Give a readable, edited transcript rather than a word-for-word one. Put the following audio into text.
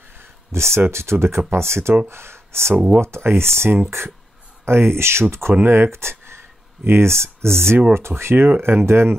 The 30 to the capacitor. So what I think I should connect is 0 to here and then